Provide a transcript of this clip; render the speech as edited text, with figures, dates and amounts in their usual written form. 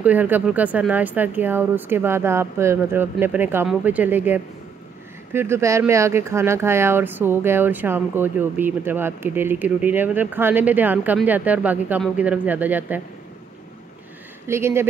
कोई हल्का फुल्का सा नाश्ता किया और उसके बाद आप मतलब अपने अपने कामों पे चले गए। फिर दोपहर में आके खाना खाया और सो गए। और शाम को जो भी मतलब आपकी डेली की रूटीन है, मतलब खाने में ध्यान कम जाता है और बाकी कामों की तरफ ज़्यादा जाता है। लेकिन जब